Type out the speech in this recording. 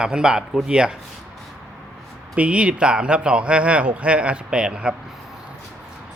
3,000 บาทกูดเยีย ปี 23/25565 R18 นะครับ